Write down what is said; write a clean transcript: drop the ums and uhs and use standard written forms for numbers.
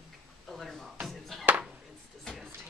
A litter box. It's awful. It's disgusting.